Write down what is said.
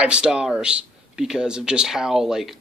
stars because of just how, like,